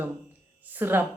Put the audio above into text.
சிறப்பு.